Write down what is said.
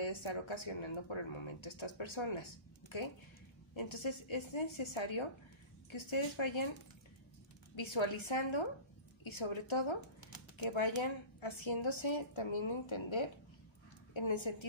Estar ocasionando por el momento estas personas, ¿ok? Entonces es necesario que ustedes vayan visualizando y sobre todo que vayan haciéndose también entender en el sentido.